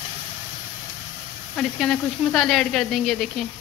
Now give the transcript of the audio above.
और इसके अंदर खुश्क मसाले ऐड कर देंगे। देखें।